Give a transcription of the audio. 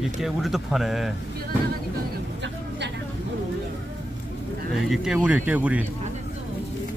이게 깨구리도 파네. 네, 이게 깨구리야, 깨구리.